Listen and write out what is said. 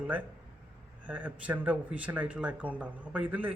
എപ്ഷന്റെ ഒഫീഷ്യലായിട്ടുള്ള അക്കൗണ്ടാണ്. അപ്പോൾ ഇതിൽ